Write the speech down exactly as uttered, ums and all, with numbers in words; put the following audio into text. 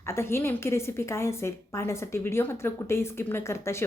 आता ही नेमकी रेसिपी काय असेल पाहण्यासाठी व्हिडिओ मात्र कुठेही स्किप न करता.